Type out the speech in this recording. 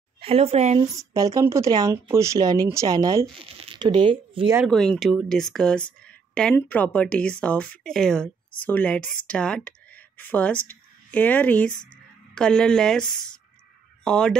Hello friends, welcome to Triankush Learning Channel. Today we are going to discuss 10 properties of air. So let's start. First, air is colorless, odorless.